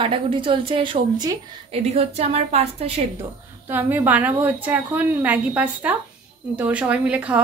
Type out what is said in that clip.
কাটাকুটি চলছে সবজি, এদিকে হচ্ছে আমার পাস্তা সেদ্ধ। তো আমি বানাবো হচ্ছে এখন ম্যাগি পাস্তা, তো সবাই মিলে খাওয়া।